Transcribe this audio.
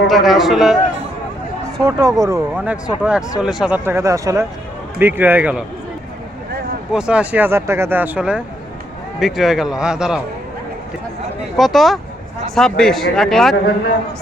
টাকা আসলে ছোট গরু, অনেক ছোট, 41,000 টাকাতে আসলে বিক্রি হয়ে গেল। 85,000 টাকাতে আসলে বিক্রি হয়ে গেল। হ্যাঁ দাঁড়াও, কত? 26, 1 লাখ।